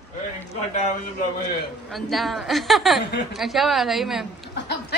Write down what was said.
अच्छा सही में।